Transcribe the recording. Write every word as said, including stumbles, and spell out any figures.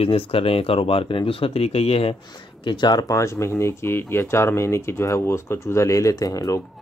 Business कर रहे हैं, कारोबार कर रहे हैं। दूसरा तरीका ये है कि चार पाँच महीने की या चार महीने की जो है वो उसका चूज़ा ले लेते हैं लोग।